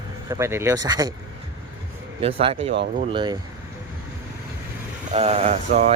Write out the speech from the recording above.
เคยไปแต่เลี้ยวซ้าย เลี้ยวซ้ายก็จะออกนู่นเลย ซอ